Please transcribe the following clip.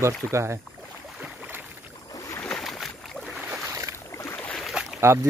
भर चुका है। आप।